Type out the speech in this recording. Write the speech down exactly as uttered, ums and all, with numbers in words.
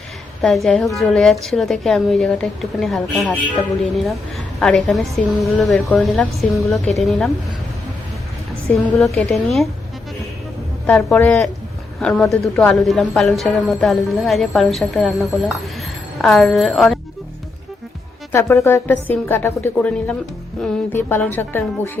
তাই যাই হোক, জ্বলে যাচ্ছিলো দেখে আমি ওই জায়গাটা একটুখানি হালকা হাতটা বুলিয়ে নিলাম। আর এখানে সিমগুলো বের করে নিলাম, সিমগুলো কেটে নিলাম। সিমগুলো কেটে নিয়ে তারপরে ওর মধ্যে দুটো আলু দিলাম, পালং শাকের মধ্যে আলু দিলাম। আর যে পালং শাকটা রান্না করলাম। আর অনেক তারপরে কয়েকটা সিম কাটাকুটি করে নিলাম, দিয়ে পালং শাকটা আমি বসিয়ে।